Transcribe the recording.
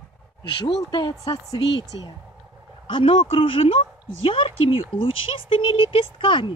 Желтое соцветие. Оно окружено яркими лучистыми лепестками.